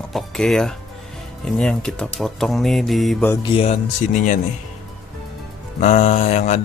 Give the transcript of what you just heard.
Oke ya. Ini yang kita potong nih di bagian sininya nih. Nah, yang ada.